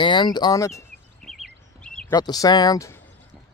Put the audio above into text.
Sand on it. Got the sand.